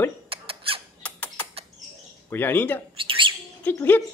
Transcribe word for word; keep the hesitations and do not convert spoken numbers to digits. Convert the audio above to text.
Coisa linda. Rico.